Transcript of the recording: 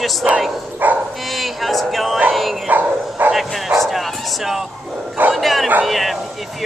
Just like, hey, how's it going? And that kind of stuff. So come on down and meet him if you're.